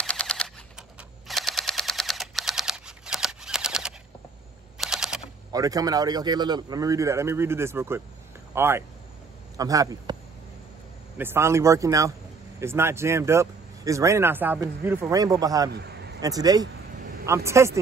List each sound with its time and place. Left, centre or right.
0.0 s typing: centre
1.2 s a sound: centre
4.7 s single-lens reflex camera: centre
5.5 s speech: centre
11.1 s speech: centre
15.7 s a sound: right
16.2 s speech: centre